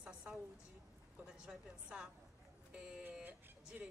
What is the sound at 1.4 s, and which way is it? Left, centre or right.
Speech, centre.